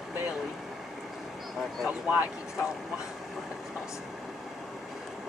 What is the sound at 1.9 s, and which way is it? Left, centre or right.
Speech, centre.